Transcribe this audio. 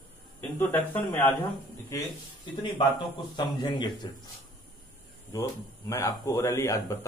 Introduction में आज हम देखिए इतनी बातों को समझेंगे, सिर्फ जो मैं आपको ओरली आज बता।